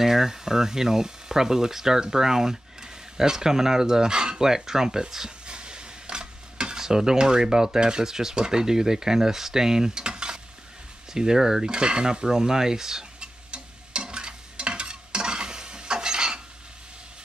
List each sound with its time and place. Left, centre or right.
0.0 s speech: centre
5.5 s stir: right
8.5 s speech: centre
10.0 s stir: right
11.3 s speech: centre
11.6 s speech: right
13.2 s stir: right